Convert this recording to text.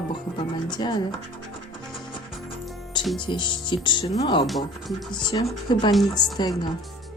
Chyba będzie, ale 33, no obok, widzicie? Chyba nic z tego.